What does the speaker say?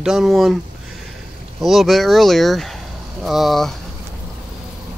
Done one a little bit earlier.